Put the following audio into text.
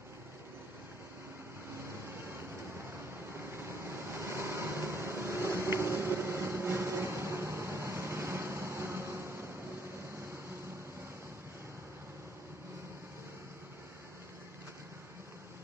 (no speech)